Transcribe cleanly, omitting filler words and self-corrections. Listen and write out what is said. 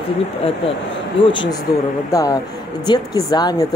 И очень здорово, да. Детки заняты.